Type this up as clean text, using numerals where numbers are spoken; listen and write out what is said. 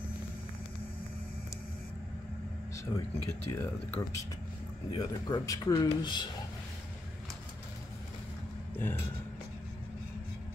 So we can get the other grub screws. Yeah.